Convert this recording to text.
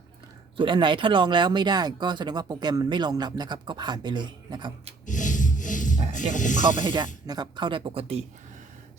ส่วนอันไหนถ้าลองแล้วไม่ได้ก็แสดงว่าโปรแกรมมันไม่รองรับนะครับ ก็ผ่านไปเลยนะครับ เนี่ยของผมเข้าไปให้ได้นะครับ เข้าได้ปกติ